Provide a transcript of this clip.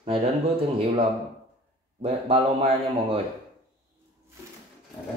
Này đến với thương hiệu là Paloma nha mọi người.